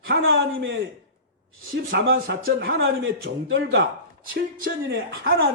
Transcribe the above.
하나님의 14만 4천 하나님의 종들과 7천인의 하나님.